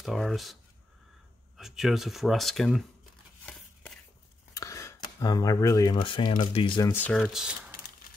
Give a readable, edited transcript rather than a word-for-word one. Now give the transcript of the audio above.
Stars of Joseph Ruskin. I really am a fan of these inserts.